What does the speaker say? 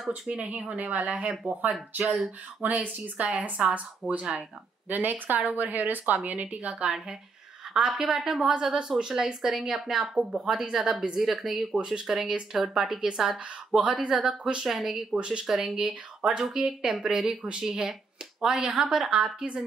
कुछ भी नहीं होने वाला है, बहुत जल्द उन्हें इस चीज का एहसास हो जाएगा। The next card over here is community का कार्ड है। आपके पार्टनर बहुत ज्यादा सोशलाइज करेंगे, अपने आप को बहुत ही ज्यादा बिजी रखने की कोशिश करेंगे, इस थर्ड पार्टी के साथ बहुत ही ज्यादा खुश रहने की कोशिश करेंगे, और जो कि एक टेम्परेरी खुशी है। और यहाँ पर आपकी